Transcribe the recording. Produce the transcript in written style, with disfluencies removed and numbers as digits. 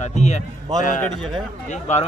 شادی ہے۔ باہروں کیڑی جگہ ہے؟ جی، باہروں۔